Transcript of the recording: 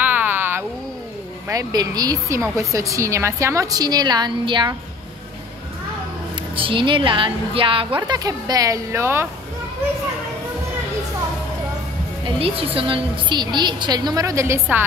Ma è bellissimo questo cinema. Siamo a Cinelandia. Cinelandia, guarda che bello. Ma qui siamo al numero 18. E lì ci sono, sì, lì c'è il numero delle sale.